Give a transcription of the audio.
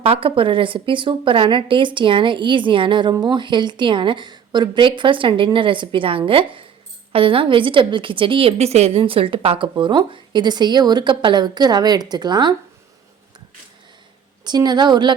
பார்க்க போகிற ரெசிபி சூப்பரான, டேஸ்டியான, ஈஸியான, ரொம்பவும் ஹெல்த்தியான ஒரு breakfast and dinner recipe தாங்க. அதுதான் வெஜிடபிள் கிச்சடி எப்படி செய்யுதுன்னு சொல்லிட்டு பார்க்க போகிறோம். இதை செய்ய ஒரு கப் அளவுக்கு ரவை எடுத்துக்கலாம். சின்னதாக.